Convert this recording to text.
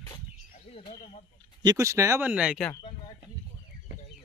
ये कुछ नया बन रहा है क्या?